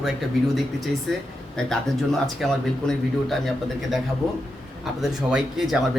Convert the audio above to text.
একটা ভিডিও দেখতে চাইছে, তাই তাদের জন্য আজকে আমার বেলকনির ভিডিওটা আমি আপনাদেরকে দেখাবো। আপনাদের সবাইকে যে আমার।